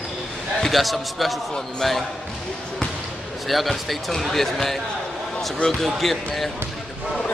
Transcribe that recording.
He got something special for me, man. So y'all gotta stay tuned to this, man. It's a real good gift, man.